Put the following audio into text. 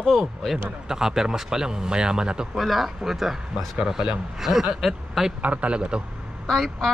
Ako, ayan oh, copper mask pa lang, mayaman na to. Wala, puta. Maskara pa lang. Type R talaga to. Type R.